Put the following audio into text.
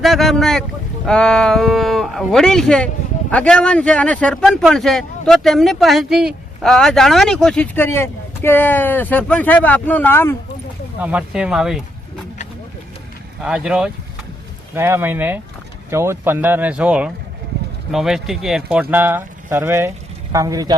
ગામના એક વડીલ છે, આગેવાન છે અને સરપંચ પણ છે, તો તેમની પાસેથી આ જાણવાની કોશિશ કરીએ કે સરપંચ સાહેબ, આપનું નામ? અમરસિંહ માવી. આજરોજ ગયા મહિને 14, 15 અને 16 ડોમેસ્ટિક એરપોર્ટના સર્વે કામગીરી ચાલુ.